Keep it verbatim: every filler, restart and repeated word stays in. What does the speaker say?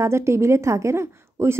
যা যা টেবিলে থাকে না, ওই।